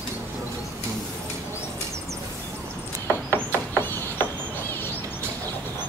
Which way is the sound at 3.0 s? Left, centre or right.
Left.